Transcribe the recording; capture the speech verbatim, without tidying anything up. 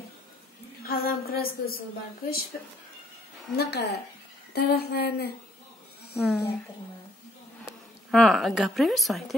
Halam kraska usuli bor-ku, bunaqa daraxtlarni gapirma. Ha, gapiraversin, ayting.